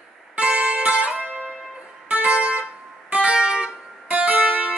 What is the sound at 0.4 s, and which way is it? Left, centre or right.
Music, right.